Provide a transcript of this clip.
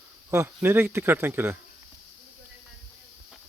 Ha, nereye gitti kertenkele?